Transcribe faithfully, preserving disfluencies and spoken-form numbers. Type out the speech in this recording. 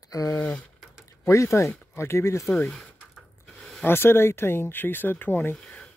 Uh, what do you think? I'll give you the three. I said eighteen. She said twenty.